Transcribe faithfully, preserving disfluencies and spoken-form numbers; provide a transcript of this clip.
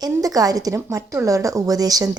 എന്ത് കാര്യത്തിനും മറ്റുള്ളവരുടെ ഉപദേശം.